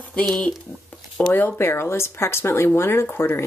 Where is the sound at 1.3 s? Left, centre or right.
Left.